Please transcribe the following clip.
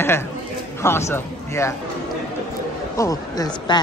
Awesome. Yeah. Oh, there's.